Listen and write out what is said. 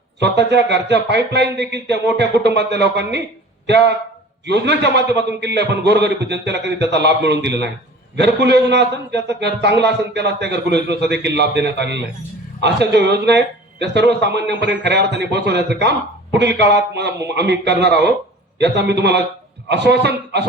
स्वतःच्या घरच्या पाईपलाईन देखील त्या मोठ्या कुटुंबातल्या लोकांनी त्या योजनेच्या माध्यमातून केलेलं आहे, पण गोरगरीब जनतेला कधी त्याचा लाभ मिळवून दिला नाही. घरकुल योजना असेल, ज्याचं घर चांगलं असेल त्याला त्या घरकुल योजनेचा देखील लाभ देण्यात आलेला आहे. अशा ज्या योजना आहेत त्या सर्वसामान्यांपर्यंत खऱ्या अर्थाने पोहोचवण्याचं काम पुढील काळात आम्ही करणार आहोत, याचा मी तुम्हाला आश्वासन.